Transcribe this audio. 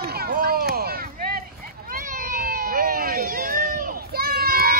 4, 3.